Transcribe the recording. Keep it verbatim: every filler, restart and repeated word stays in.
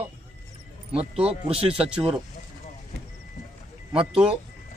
ಮತ್ತು ಕೃಷಿ ಸಚಿವರು ಮತ್ತು.